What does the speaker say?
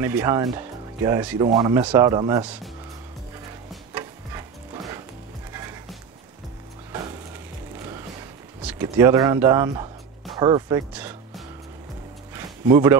Behind, guys, you don't want to miss out on this. Let's get the other end on. Perfect. Move it